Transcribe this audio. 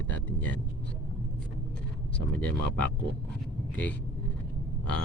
Natin yan. Sama dyan mga pako. Okay.